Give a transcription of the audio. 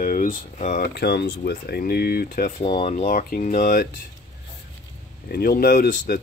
Comes with a new Teflon locking nut, and you'll notice that